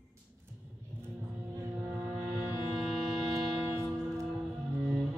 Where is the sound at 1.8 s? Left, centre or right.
Right.